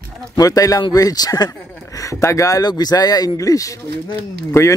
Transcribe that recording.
Multi-language. Tagalog, Bisaya, English. Kuyunan. Kuyon.